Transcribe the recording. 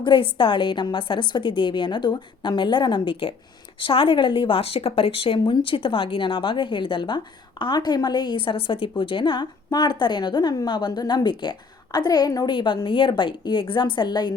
ಅನುಗ್ರಹಿಸ್ತಾಳೆ ನಮ್ಮ ಸರಸ್ವತಿ ದೇವಿ ಅನ್ನೋದು ನಮ್ಮೆಲ್ಲರ ನಂಬಿಕೆ. ಶಾಲೆಗಳಲ್ಲಿ ವಾರ್ಷಿಕ ಪರೀಕ್ಷೆ ಮುಂಚಿತವಾಗಿ, ನಾನು ಆವಾಗ ಹೇಳ್ದಲ್ವ, ಆ ಟೈಮಲ್ಲೇ ಈ ಸರಸ್ವತಿ ಪೂಜೆನ ಮಾಡ್ತಾರೆ ಅನ್ನೋದು ನಮ್ಮ ಒಂದು ನಂಬಿಕೆ. ಆದರೆ ನೋಡಿ, ಇವಾಗ ನಿಯರ್ ಬೈ ಈ ಎಕ್ಸಾಮ್ಸ್ ಎಲ್ಲ.